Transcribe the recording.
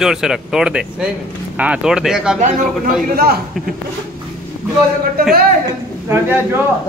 जोर से रख, तोड़ दे। सही में? हाँ, तोड़ दे।